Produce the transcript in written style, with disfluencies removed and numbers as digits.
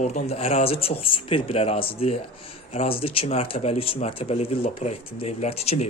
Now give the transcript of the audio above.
Oradan da ərazi çox super bir ərazidir. Ərazidə 2 mərtəbəli, 3 mərtəbəli villa proyektində evlər tikilib.